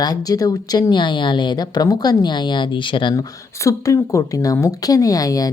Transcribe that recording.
ರಾಜ್ಯದ ಉಚ್ಚ ನ್ಯಾಯಾಲಯದ ಪ್ರಮುಖ ನ್ಯಾಯಾಧೀಶರನ್ನು ಸುಪ್ರೀಂ ಕೋರ್ಟಿನ ಮುಖ್ಯ.